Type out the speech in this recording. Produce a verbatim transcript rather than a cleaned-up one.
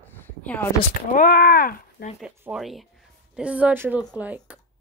Yeah, I'll just ah, rank it for you. This is what it should look like.